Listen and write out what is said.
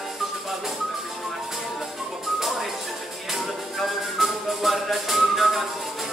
Pesce palumba, pesce martiello, bocca d'oro e ceceniello, capo di luca, guarracina, canzoniello.